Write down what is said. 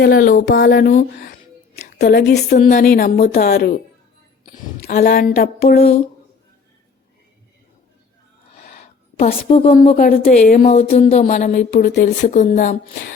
లోపాలను తొలగిస్తుందని నమ్ముతారు. అలాంటప్పుడు పసుపు కొమ్ము కడితే ఏమవుతుందో మనం ఇప్పుడు తెలుసుకుందాం.